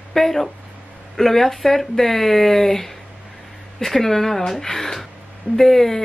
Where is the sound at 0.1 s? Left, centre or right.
Centre.